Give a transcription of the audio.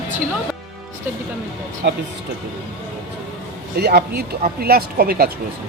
ছিল, স্টেট ডিপার্টমেন্টে আছে। আপনি সিস্টার। এই যে আপনি লাস্ট কবে কাজ করেছেন?